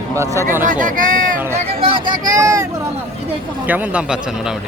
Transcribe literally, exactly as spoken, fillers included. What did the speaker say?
বাচ্চা তো অনেক বড়, ষাঁড় বাচ্চা। কেমন দাম পাচ্ছেন মোটামুটি?